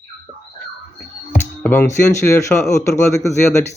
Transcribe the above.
এবং সৃজনশীলের উত্তরগুলো দেখতে জিয়াদা।